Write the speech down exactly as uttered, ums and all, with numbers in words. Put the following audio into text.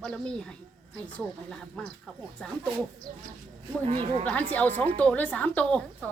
บารมีให้ให้โชคให้ลาภมากเขาออกสามตัว มื้อนี้ลูกหลานสิเอาสองตัวหรือสามตัว